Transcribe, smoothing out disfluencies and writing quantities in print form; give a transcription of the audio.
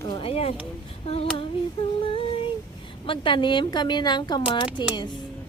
Oh, ayan. I love you the light. Magtanim kami ng kamatis.